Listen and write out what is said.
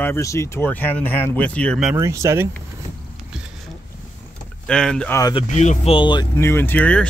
Driver's seat to work hand in hand with your memory setting. And the beautiful new interior.